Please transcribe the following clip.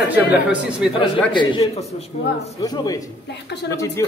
جاب حسين سميت راجلها كاين. شنو بغيتي؟ لحقاش أنا.